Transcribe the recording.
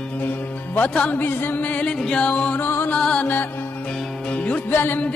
Vatan bizim elin gavurun anı, yurt benim.